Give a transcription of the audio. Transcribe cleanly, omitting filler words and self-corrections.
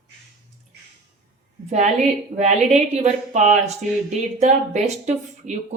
Validate your past. You did the best you.